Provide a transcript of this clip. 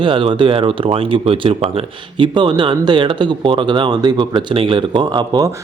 அது வந்து வேற ஒருத்தர் வாங்கி போய் வச்சுருப்பாங்க. இப்போ வந்து அந்த இடத்துக்கு போகிறதுக்கு தான் வந்து இப்போ பிரச்சனைகள் இருக்கும். அப்போது